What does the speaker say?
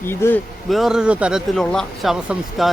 ഇത് വേറൊരു തരത്തിലുള്ള ശവസംസ്കാരം.